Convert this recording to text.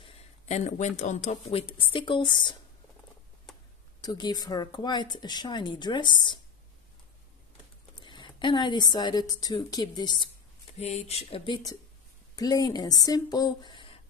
And went on top with stickles to give her quite a shiny dress. And I decided to keep this page a bit plain and simple.